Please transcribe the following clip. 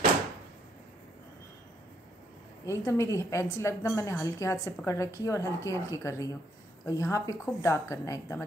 एकदम मेरी पेंसिल एकदम मैंने हल्के हाथ से पकड़ रखी है और हल्के हल्के कर रही हूँ, और यहाँ पे खूब डार्क करना है एकदम।